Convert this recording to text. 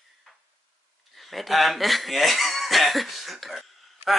Ready? Yeah.